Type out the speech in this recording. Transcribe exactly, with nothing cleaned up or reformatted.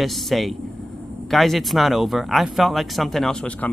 Say, guys, it's not over. I felt like something else was coming.